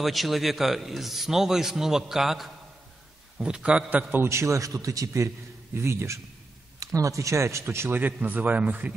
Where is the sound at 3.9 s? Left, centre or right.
Right.